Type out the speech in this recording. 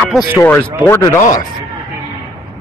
Apple Store is boarded off.